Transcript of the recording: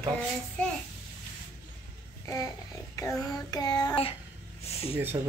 कहाँ गया? ये सब।